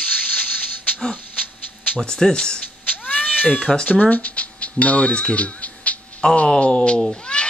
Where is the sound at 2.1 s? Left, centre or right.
Centre.